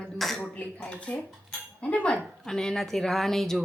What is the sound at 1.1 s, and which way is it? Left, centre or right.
A woman's voice, centre.